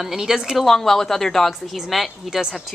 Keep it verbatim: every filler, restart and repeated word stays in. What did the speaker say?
And he does get along well with other dogs that he's met. He does have two.